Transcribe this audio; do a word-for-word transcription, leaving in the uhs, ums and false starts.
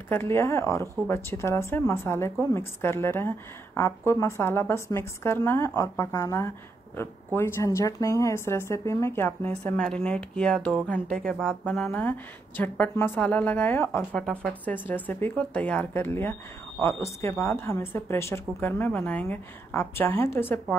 कर लिया है और खूब अच्छी तरह से मसाले को मिक्स कर ले रहे हैं। आपको मसाला बस मिक्स करना है और पकाना है, कोई झंझट नहीं है इस रेसिपी में कि आपने इसे मैरिनेट किया दो घंटे के बाद बनाना है। झटपट मसाला लगाया और फटाफट से इस रेसिपी को तैयार कर लिया। और उसके बाद हम इसे प्रेशर कुकर में बनाएंगे। आप चाहें तो इसे पॉट।